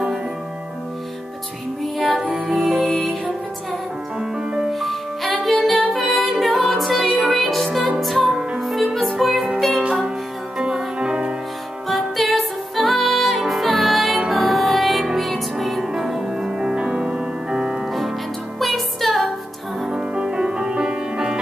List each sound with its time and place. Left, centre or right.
2.0 s music: centre
4.2 s music: centre
4.7 s music: centre
9.8 s music: centre
11.9 s music: centre
18.6 s music: centre
19.8 s music: centre